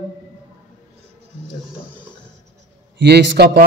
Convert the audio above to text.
ये इसका पार्ट।